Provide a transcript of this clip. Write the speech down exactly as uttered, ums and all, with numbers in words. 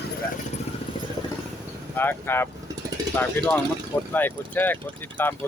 นี่แหละ ฝากครับ ฝากพี่น้องมากดไลค์กดแชร์กดติดตามกด